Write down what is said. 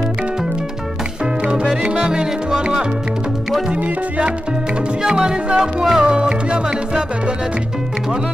Na ɔbarima mene toɔ no a, ɔtumi tua. Otua ma ne nsa ko a, otua ma ne nsa bɛtɔ n'akyi. Ɔno.